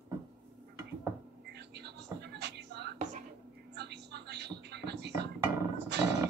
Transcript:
Pero ginawa ko naman, di ba? Sabi ko nga sa'yo, magpa-check up.